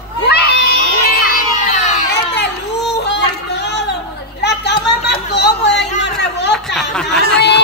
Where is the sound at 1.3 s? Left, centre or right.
Left.